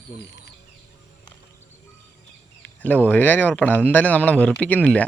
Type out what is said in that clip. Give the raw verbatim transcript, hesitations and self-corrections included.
അല്ല, ഒരു കാര്യം ഉറപ്പാണ്, അതെന്തായാലും നമ്മളെ വെറുപ്പിക്കുന്നില്ല.